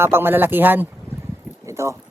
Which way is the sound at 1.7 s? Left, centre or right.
Right.